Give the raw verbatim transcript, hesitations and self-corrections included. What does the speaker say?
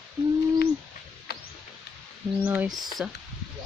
Mm. Nice.